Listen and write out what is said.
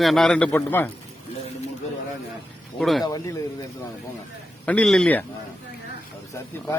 நான் ரெண்டு போட்டுமா? இல்ல, ரெண்டு மூணு பேர் வராங்க. கொடுங்க. வண்டியில இருந்து எடுத்துருவாங்க, போங்க. வண்டியில் இல்லையா? அவர் சக்தி.